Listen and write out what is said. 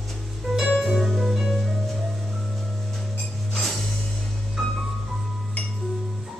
(no speech)